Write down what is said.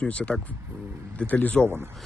Так деталізовано.